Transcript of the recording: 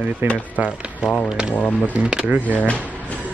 Anything to start falling while I'm looking through here.